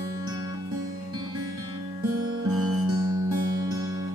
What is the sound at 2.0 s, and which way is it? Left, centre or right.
Music, right.